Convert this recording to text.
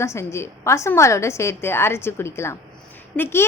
செஞ்சு பசும்பாலோட சேர்த்து அரைச்சி குடிக்கலாம். இந்த கீரை.